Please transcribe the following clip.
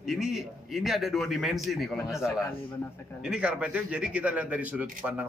Ini ada dua dimensi nih kalau nggak salah. Sekali, benar sekali. Ini karpetnya jadi kita lihat dari sudut pandang.